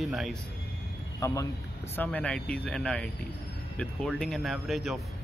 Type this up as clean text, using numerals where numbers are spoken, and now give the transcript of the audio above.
Nice among some NITs and IITs, with holding an average of